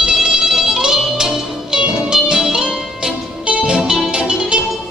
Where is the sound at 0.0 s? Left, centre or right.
Centre.